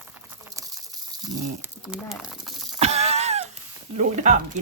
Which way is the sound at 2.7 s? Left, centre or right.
Centre.